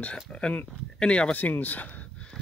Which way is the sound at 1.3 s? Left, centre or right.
Left.